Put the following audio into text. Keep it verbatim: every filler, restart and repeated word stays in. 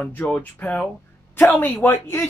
George Pell. Tell me what you